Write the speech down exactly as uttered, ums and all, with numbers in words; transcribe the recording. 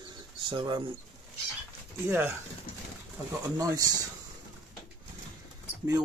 So um, yeah, I've got a nice meal.